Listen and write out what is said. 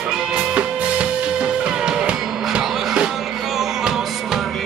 Калыханка.